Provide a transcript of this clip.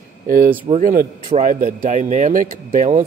Is we're going to try the dynamic balance.